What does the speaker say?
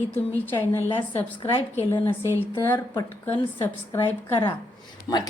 तुम्ही चॅनलला सबस्क्राईब केलं नसेल तर पटकन सबस्क्राईब करा.